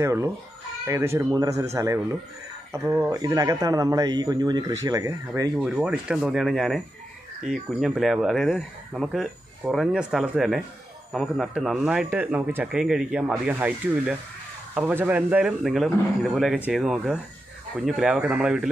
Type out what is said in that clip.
ഉള്ളൂ, ഏകദേശം ഒരു 3.5 സെൻറ്റ് സ്ഥലമേ ഉള്ളൂ. അപ്പോൾ ഇതിനകത്താണ് നമ്മുടെ ഈ കുഞ്ഞു കുഞ്ഞു കൃഷികളൊക്കെ. അപ്പോൾ എനിക്ക് ഒരുപാട് ഇഷ്ടം തോന്നിയാണ് ഞാൻ ഈ കുഞ്ഞൻ പ്ലാവ്. അതായത് നമുക്ക് കുറഞ്ഞ സ്ഥലത്ത് തന്നെ നമുക്ക് നട്ട് നന്നായിട്ട് നമുക്ക് ചക്കയും കഴിക്കാം, അധികം ഹൈറ്റും ഇല്ല. അപ്പോൾ പക്ഷേ എന്തായാലും നിങ്ങളും ഇതുപോലെയൊക്കെ ചെയ്ത് നോക്കുക. കുഞ്ഞു പ്ലാവൊക്കെ നമ്മളെ വീട്ടിൽ.